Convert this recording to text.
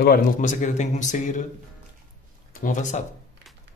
Agora, na última saqueta tem que me sair um avançado.